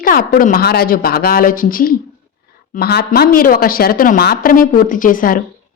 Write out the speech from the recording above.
ఇక అప్పుడు మహారాజు బాగా ఆలోచించి, మహాత్మా, మీరు ఒక షరతును మాత్రమే పూర్తి చేశారు.